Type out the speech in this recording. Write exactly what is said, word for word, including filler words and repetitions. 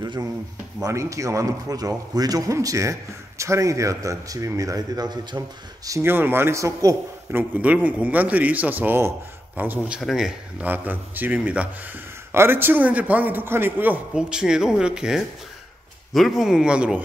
요즘 많이 인기가 많은 프로죠. 구해줘 홈즈에 촬영이 되었던 집입니다. 이때 당시 참 신경을 많이 썼고 이런 넓은 공간들이 있어서 방송 촬영에 나왔던 집입니다. 아래층은 현재 방이 두 칸 있고요. 복층에도 이렇게 넓은 공간으로.